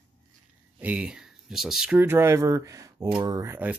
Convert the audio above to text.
Just a screwdriver, or if